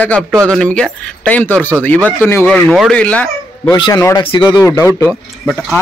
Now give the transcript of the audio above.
Up to ಅದು ನಿಮಗೆ time ತೋರಿಸೋದು. ಇವತ್ತು ನೀವುಗಳು ನೋಡು ಇಲ್ಲ, ಬಹುಶಃ ನೋಡೋಕೆ ಸಿಗೋದು ಡೌಟು. ಬಟ್.